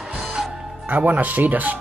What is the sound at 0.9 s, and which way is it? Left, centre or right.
Speech, right.